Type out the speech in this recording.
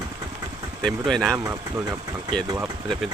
เต็มไปด้วยน้ำครับนู่นครับสังเกตดูครับมันจะเป็น